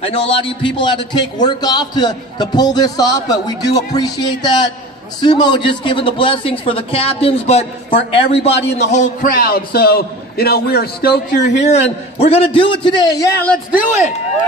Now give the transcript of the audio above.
I know a lot of you people had to take work off to pull this off, but we do appreciate that. Sumo just giving the blessings for the captains, but for everybody in the whole crowd. So, you know, we are stoked you're here, and we're going to do it today. Yeah, let's do it.